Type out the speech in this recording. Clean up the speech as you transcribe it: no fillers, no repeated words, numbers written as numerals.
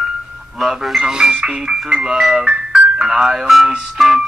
Lovers only speak through love, and I only speak.